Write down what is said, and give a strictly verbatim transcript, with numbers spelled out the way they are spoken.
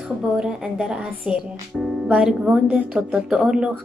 Geboren in Daraa, Syrië, waar ik woonde totdat de oorlog.